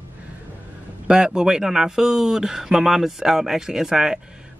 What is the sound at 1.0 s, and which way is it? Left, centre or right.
Speech, right.